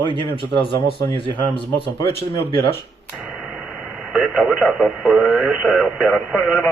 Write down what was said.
Oj, nie wiem, czy teraz za mocno nie zjechałem z mocą. Powiedz, czy ty mnie odbierasz? Cały czas, jeszcze odbieram. Powiem, że mam.